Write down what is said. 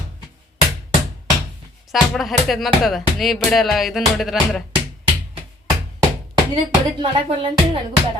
ಸಾಕು ಬಿಡ, ಹರಿತೈತೆ ಮತ್ತದ. ನೀ ಬಿಡಲ್ಲ ಇದನ್ನ ನೋಡಿದ್ರ ಅಂದ್ರೆ. ನಿನಗೆ ಬಡಿದ್ ಮಾಡಕ್ ಬರಲ್ಲ ಅಂತ ನನಗೂ ಬೇಡ.